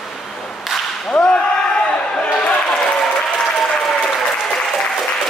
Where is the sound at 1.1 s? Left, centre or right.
Centre.